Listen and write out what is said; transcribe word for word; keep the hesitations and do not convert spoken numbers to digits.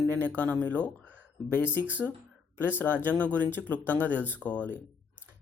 Indian ఎకానమీలో basics plus రాజ్యాంగం గురించి క్లుప్తంగా తెలుసుకోవాలి.